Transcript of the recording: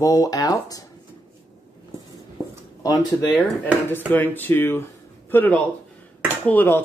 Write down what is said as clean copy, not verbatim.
Bowl out onto there, and I'm just going to pull it all